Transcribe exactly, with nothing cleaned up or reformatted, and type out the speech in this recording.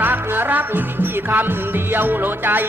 รักรักพี่คำเดียวโลใจ